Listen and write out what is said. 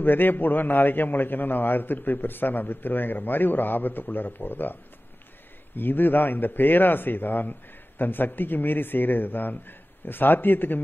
விதையை போடுவேன், நாளைக்கே முளைக்கணும், நான் அறுத்துட்டு போய் பெருசாக நான் வித்துருவேங்கிற மாதிரி ஒரு ஆபத்துக்குள்ளார போகிறது ஆபத்து. இதுதான் இந்த பேராசை தான், தன் சக்திக்கு மீறி செய்கிறது தான், சாத்தியத்துக்கு.